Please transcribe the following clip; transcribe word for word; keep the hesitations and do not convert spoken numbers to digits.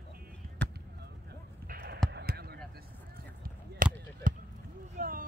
I learned that this is zero.